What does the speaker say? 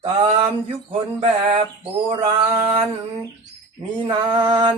ตามยุคลแบบโบราณ มีนาน